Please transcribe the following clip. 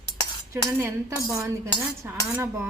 చూడండి ఎంత బాగుంది కదా, చాలా బాగుంది.